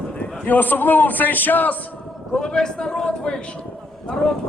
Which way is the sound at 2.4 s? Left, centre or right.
Centre.